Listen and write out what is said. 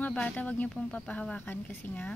Mga bata, wag niyo pong papahawakan kasi nga.